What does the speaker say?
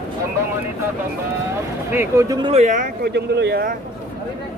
Bambang monitor, Bambang. Nih, ke ujung dulu ya, ke ujung dulu ya.